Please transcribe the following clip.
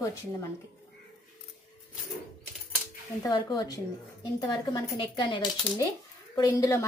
వచ్చింది మనకి, ఇంతవరకు వచ్చింది. ఇంతవరకు మనకి నెక్ అనేది వచ్చింది. ఇప్పుడు ఇందులో.